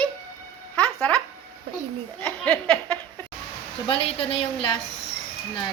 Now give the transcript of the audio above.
Ha? Sarap? Mainit. So, bali ito na yung last na.